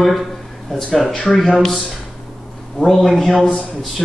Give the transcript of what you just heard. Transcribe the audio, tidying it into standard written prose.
It's got a tree house, rolling hills.